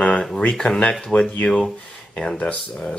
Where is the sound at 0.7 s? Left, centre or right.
Left.